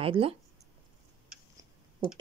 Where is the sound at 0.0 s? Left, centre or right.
Right.